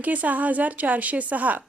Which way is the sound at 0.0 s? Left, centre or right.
Right.